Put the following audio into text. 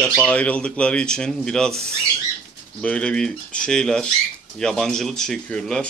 Defa ayrıldıkları için biraz böyle bir şeyler, yabancılık çekiyorlar.